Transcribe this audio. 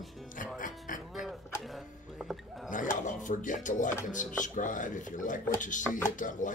Now, y'all don't forget to like and subscribe. If you like what you see, hit that like.